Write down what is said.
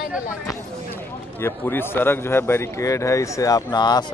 ये पूरी सड़क जो है बैरिकेड है, इससे आप ना आ।